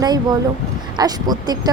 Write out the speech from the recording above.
বলো। আর প্রত্যেকটা।